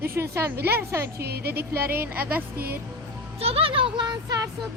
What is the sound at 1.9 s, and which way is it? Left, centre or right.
Speech, right.